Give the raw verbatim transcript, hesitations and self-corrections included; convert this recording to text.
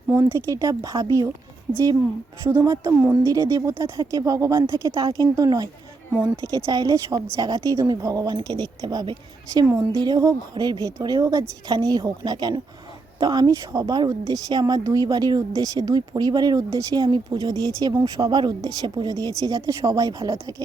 মন থেকে এটা ভাবিও যে শুধুমাত্র মন্দিরে দেবতা থাকে, ভগবান থাকে তা কিন্তু নয়, মন থেকে চাইলে সব জায়গাতেই তুমি ভগবানকে দেখতে পাবে, সে মন্দিরে হোক, ঘরের ভেতরে হোক, আর যেখানেই হোক না কেন। তো আমি সবার উদ্দেশ্যে, আমার দুই বাড়ির উদ্দেশ্যে, দুই পরিবারের উদ্দেশ্যেই আমি পুজো দিয়েছি এবং সবার উদ্দেশ্যে পুজো দিয়েছি, যাতে সবাই ভালো থাকে।